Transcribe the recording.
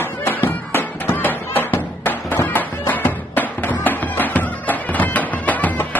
(no speech)